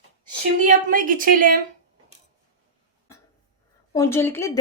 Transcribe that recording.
Şimdi yapmaya geçelim. Öncelikle